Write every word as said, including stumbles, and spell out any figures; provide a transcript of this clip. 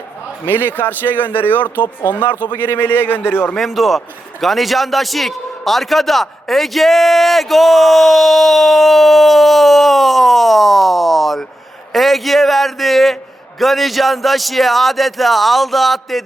Melih karşıya gönderiyor. Top, onlar topu geri Melih'e gönderiyor. Memduh. Ganican Daşik. Arkada Ege gol! Ege verdi. Ganican Daşik'e adeta aldı at dedi.